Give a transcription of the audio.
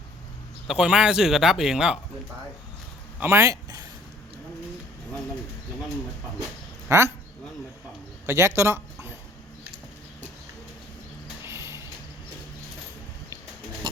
แต่ข่อยมาซื่อก็ดับเองแล้ว เกินไป เอาไหม น้ำมันหมดปั๊ม ฮะ น้ำมันหมดปั๊ม ก็แยกตัวเนาะ